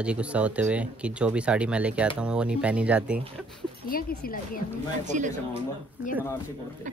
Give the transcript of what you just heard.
जी गुस्सा होते हुए कि जो भी साड़ी मैं लेके आता हूँ वो नहीं पहनी जाती। ये किसी लगी अच्छी लगी।